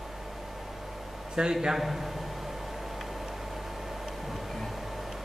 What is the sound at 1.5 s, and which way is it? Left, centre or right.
Speech, centre.